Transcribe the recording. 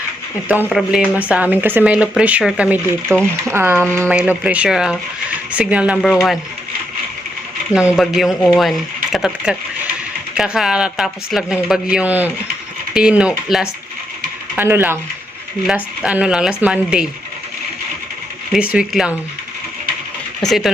Ito ang problema sa amin kasi may low pressure kami dito. May low pressure, signal number 1 ng bagyong Uwan. Kakatapos lang ng bagyong Tino last Monday. This week lang. Kasi ito.